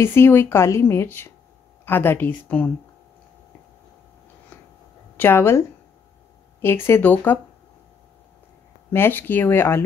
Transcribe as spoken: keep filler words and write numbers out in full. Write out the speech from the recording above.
पिसी हुई काली मिर्च आधा टीस्पून, चावल एक से दो कप, मैश किए हुए आलू।